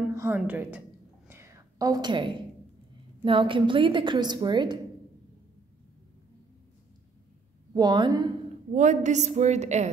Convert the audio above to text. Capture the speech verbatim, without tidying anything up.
Hundred. Okay, now complete the crossword. One. What this word is.